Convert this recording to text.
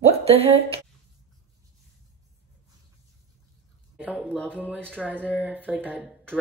What the heck? I don't love the moisturizer. I feel like that